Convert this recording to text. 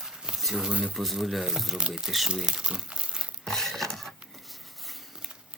Цього не дозволяю зробити швидко.